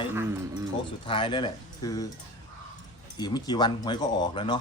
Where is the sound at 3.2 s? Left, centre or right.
Centre.